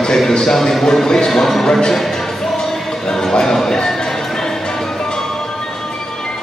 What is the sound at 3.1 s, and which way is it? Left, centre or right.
Speech, centre.